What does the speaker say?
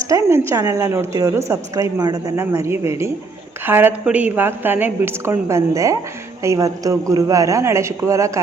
Time ನನ್ನ ಚಾನೆಲ್ನ ನೋಡ್ತಿರೋರು subscribe ಮಾಡೋದನ್ನು ಮರಿಬೇಡಿ. ಖಾರದ ಪುಡಿ ಇವಾಗ ತಾನೇ ಬಿಡಿಸ್ಕೊಂಡು ಬಂದೆ. ಇವತ್ತು ಗುರುವಾರ, ನಾಳೆ ಶುಕ್ರವಾರ.